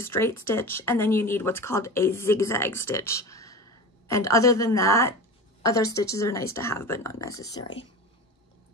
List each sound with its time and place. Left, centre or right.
0.0 s speech: centre